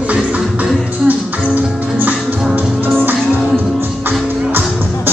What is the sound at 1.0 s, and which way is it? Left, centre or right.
Music, right.